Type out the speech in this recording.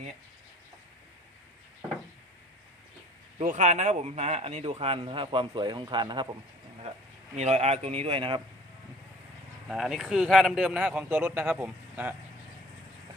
ดูคานนะครับผมนะฮะอันนี้ดูคานนะฮะความสวยของคานนะครับผมนะครับมีรอยอาร์คตรงนี้ด้วยนะครับ นะอันนี้คือคานเดิมๆนะฮะของตัวรถนะครับผมนะฮะ